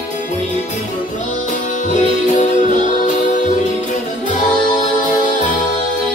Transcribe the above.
Where you gonna run? Where you gonna run? Where you gonna hide?